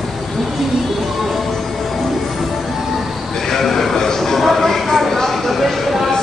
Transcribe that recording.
ご注意ください。